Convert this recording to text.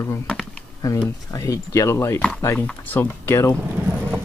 Room. I mean, I hate yellow lighting, so ghetto.